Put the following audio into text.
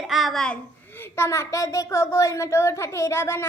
आवाज। टमाटर देखो गोल मटोल ठठेरा बना।